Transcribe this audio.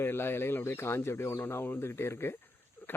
எல்லா இலைகளும் அப்படியே காஞ்சி அப்படியே ஒன்று ஒன்றா விழுந்துக்கிட்டே இருக்குது.